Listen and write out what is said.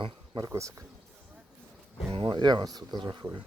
Маркусик. О, я вас фотографую.